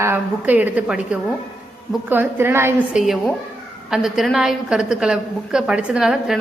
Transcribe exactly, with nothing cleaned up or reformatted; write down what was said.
புக்கை எடுத்து படிக்கவும், புக்கை வந்து திறனாய்வு செய்யவும், அந்த திறனாய்வு கருத்துக்களை புக்கை படித்ததுனால திறனாய்வு.